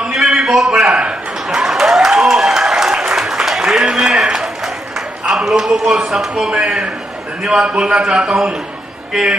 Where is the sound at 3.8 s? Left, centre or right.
Centre.